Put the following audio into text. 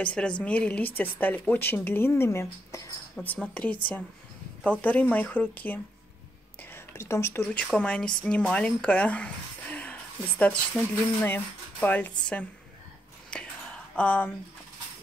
В размере листья стали очень длинными. Вот смотрите, полторы моих руки. При том, что ручка моя не маленькая, достаточно длинные пальцы.